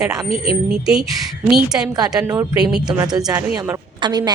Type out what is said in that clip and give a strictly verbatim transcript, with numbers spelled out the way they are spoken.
আর আমি এমনিতেই me time কাটানোর প্রেমিক, তোমরা তো জানোই আমার। আমি।